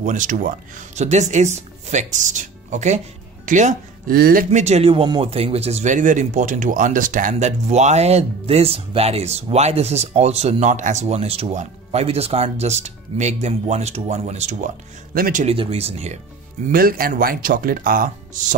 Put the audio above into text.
1:1. So this is fixed. Okay, clear? Let me tell you one more thing which is very, very important to understand, that why this varies, why this is also not as 1:1, why we just can't just make them 1:1, 1:1. Let me tell you the reason here. Milk and white chocolate are